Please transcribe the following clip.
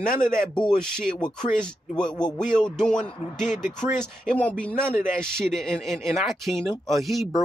None of that bullshit what Will did to Chris. It won't be none of that shit in our kingdom, a Hebrew.